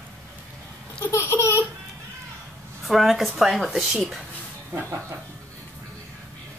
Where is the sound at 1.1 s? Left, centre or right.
Left.